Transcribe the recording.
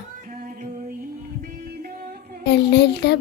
প্যান্ডেলটা।